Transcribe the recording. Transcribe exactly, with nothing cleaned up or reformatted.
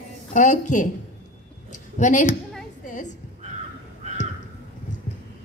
Okay. When I realized this,